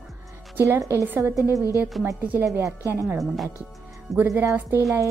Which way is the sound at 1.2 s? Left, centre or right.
Right.